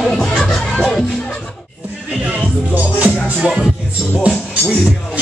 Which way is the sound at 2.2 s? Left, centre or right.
Right.